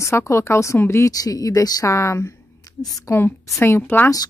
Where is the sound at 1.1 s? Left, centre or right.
Left.